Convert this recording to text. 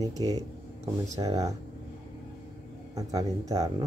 Tiene que comenzar a calentar, ¿no?